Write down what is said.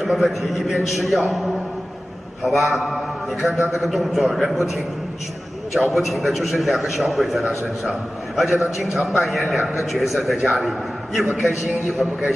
什么问题，一边吃药，好吧？你看他这个动作，人不停，脚不停的，就是两个小鬼在他身上，而且他经常扮演两个角色在家里，一会儿开心，一会儿不开心。